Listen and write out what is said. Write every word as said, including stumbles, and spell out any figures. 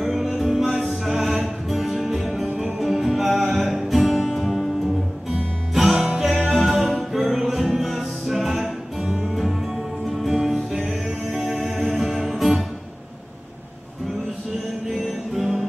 Girl at my side, cruising in the moonlight. Top down, girl at my side, cruising, cruising in the